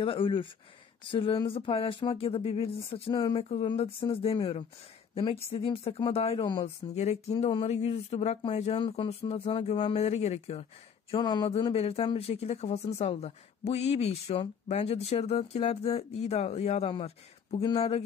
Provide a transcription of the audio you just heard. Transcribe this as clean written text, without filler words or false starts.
Ya da ölür. Sırlarınızı paylaşmak ya da birbirinizin saçını örmek zorundasınız demiyorum. Demek istediğim takıma dahil olmalısın. Gerektiğinde onları yüzüstü bırakmayacağın konusunda sana güvenmeleri gerekiyor. John anladığını belirten bir şekilde kafasını salladı. Bu iyi bir iş John. Bence dışarıdakiler de iyi adamlar. Bugünlerde.